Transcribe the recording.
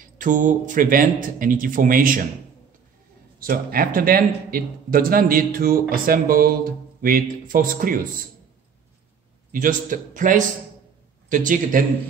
to prevent any deformation. So after then, it does not need to assemble with four screws. You just place the jig, then.